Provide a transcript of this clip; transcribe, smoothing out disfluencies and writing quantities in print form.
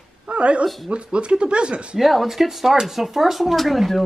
All right, let's get the business. Yeah, let's get started. So first what we're gonna do